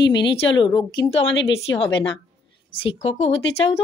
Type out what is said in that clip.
মেনে চলো, রোগ কিন্তু আমাদের বেশি হবে না। শিক্ষকও হতে চাও তো।